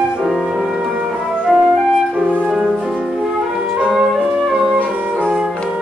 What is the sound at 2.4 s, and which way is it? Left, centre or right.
Music, right.